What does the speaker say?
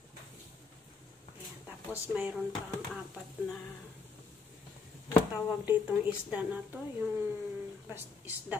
Ayan, tapos mayroon pa ang apat na, ang tawag ditong isda na to, yung isda.